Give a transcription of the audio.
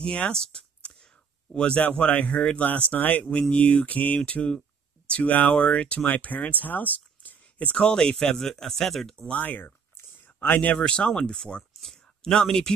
He asked. Was that what I heard last night when you came to my parents' house? It's called a feathered lyre. I never saw one before. Not many people.